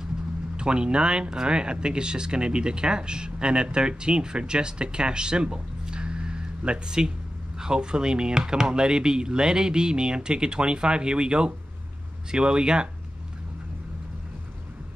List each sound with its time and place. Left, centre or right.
0.6 s speech: right